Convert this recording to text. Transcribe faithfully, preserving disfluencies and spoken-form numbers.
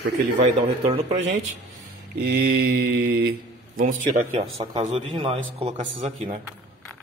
Porque ele vai dar um retorno pra gente. E vamos tirar aqui, ó, sacas originais, colocar essas aqui, né?